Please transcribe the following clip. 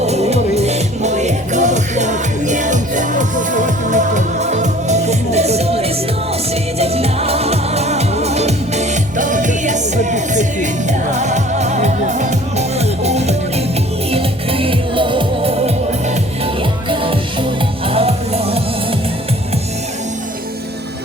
Моє кохання там, де зорі знов світять нам, тобі я серце віддам, у долі біле крило, я кажу.